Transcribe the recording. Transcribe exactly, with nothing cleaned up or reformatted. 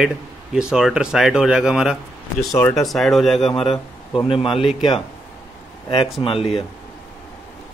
ये shorter side हो जाएगा हमारा, जो शॉर्टर साइड हो जाएगा हमारा, तो हमने मान ली क्या, एक्स मान लिया।